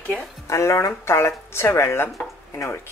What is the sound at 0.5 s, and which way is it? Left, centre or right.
Speech, left.